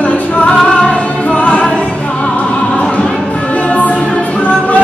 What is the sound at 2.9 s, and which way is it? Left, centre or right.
Music, left.